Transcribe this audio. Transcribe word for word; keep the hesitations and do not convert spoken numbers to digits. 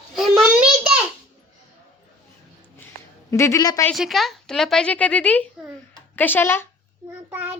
Mummy दे. दीदीला पाहिजे का? तुला पाहिजे का दीदी? कशाला?